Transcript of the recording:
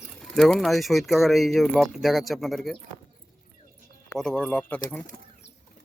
দেখুন, আজ শহীদ কাকার এই যে লফট দেখাচ্ছে আপনাদেরকে, কত বড় লফটটা দেখুন।